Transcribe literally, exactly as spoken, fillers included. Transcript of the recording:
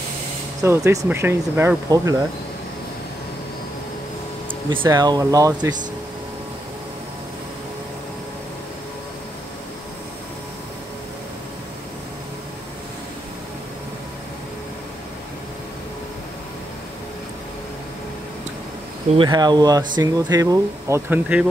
So this machine is very popular. We sell a lot of this. We have a single table or turntable.